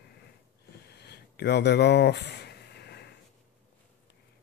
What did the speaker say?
Get all that off.